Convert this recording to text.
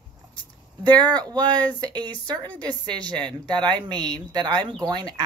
There was a certain decision that I made that I'm going